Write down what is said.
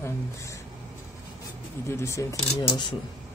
And you do the same thing here also.